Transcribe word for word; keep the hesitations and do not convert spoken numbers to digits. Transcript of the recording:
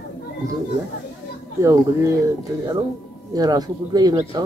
እንትን ይላል። ያው እንግዲህ እንትን ያለው የራሱ ጉዳይ የመጣው።